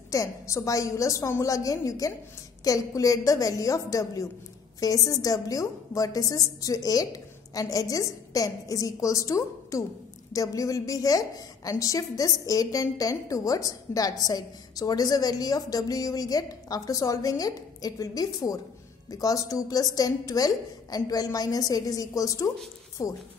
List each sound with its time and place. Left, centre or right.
0.1 s a woman's voice: left